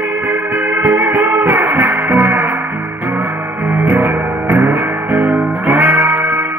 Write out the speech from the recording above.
(no speech)